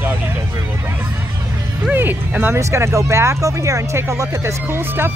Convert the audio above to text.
Already go rear wheel drive. Great. And I'm just going to go back over here and take a look at this cool stuff.